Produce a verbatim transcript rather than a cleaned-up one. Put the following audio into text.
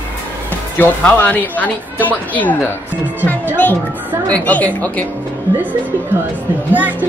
九桃啊你啊你这么硬的。 To double its size. 对，OK OK。 This is because the yeast.